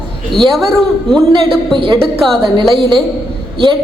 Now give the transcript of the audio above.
எவரும் முன்னெடுப்பு எடுக்காத நிலையிலே.